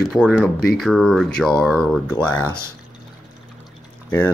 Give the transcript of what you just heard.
You pour it in a beaker or a jar or a glass. And